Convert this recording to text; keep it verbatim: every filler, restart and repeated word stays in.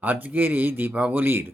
আজকের এই দীপাবলির।